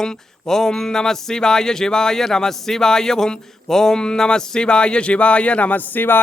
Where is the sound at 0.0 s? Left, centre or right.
Centre.